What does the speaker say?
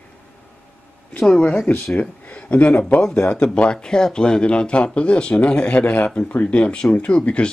It's the only way I can see it. And then above that, the black cap landed on top of this, and that had to happen pretty damn soon too, because